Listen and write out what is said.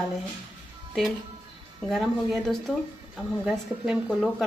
डाले हैं। तेल गरम हो गया दोस्तों। अब हम गैस के फ्लेम को लो कर।